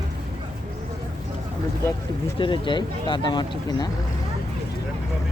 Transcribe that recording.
আমরা যদি একটু ভিতরে যাই, কাদামাটি কিনা।